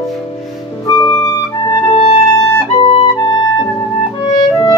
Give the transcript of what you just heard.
(no speech)